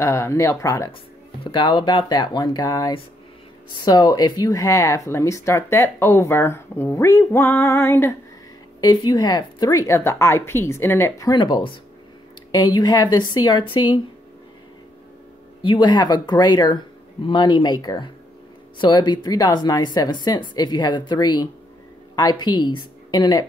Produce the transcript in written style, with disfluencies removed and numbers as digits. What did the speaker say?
Nail products. Forgot all about that one, guys. So if you have, let me start that over. Rewind. If you have 3 of the IPs, internet printables, and you have this CRT, you will have a greater money maker. So it'd be $3.97 if you have the 3 IPs, internet.